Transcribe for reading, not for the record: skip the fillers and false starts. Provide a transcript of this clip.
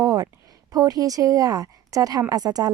ษ ผู้ที่เชื่อจะทำอัศจรรย์